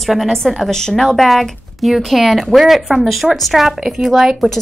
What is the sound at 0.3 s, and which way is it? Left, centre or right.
Speech, centre.